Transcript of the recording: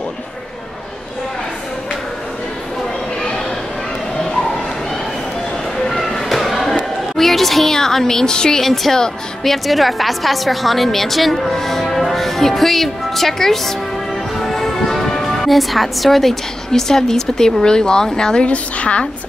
We are just hanging out on Main Street until we have to go to our fast pass for Haunted Mansion. Who are you, checkers? In this hat store, they used to have these, but they were really long. Now they're just hats.